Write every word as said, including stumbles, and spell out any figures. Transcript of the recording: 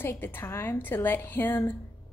Take the time to let him